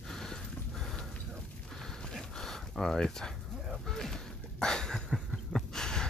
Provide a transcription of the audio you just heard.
Ahí está.